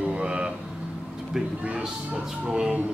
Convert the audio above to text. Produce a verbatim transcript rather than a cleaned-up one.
Uh, to pick the beers that's going on.